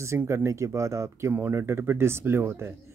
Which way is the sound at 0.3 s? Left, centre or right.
Right.